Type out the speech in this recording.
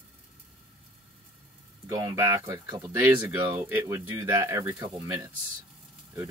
Going back like a couple days ago, it would do that every couple minutes. It would